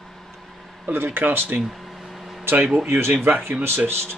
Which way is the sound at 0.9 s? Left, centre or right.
Right.